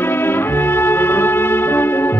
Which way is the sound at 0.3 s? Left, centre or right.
Left.